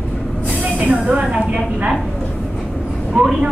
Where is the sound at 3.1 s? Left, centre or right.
Centre.